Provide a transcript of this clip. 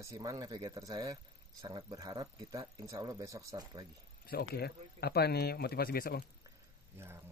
Siman, navigator saya, sangat berharap kita insya Allah besok start lagi. Oke ya. Apa nih motivasi besok, Bang? Ya.